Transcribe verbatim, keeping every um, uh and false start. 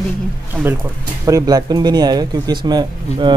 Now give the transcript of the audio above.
देखिए। बिल्कुल, और ये ब्लैक पेन भी नहीं आएगा क्योंकि इसमें।